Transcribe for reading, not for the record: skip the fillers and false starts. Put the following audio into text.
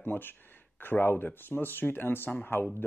Much crowded. Smells sweet and somehow.